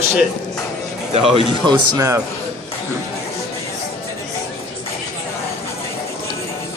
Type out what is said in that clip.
Shit. Oh, yo, snap.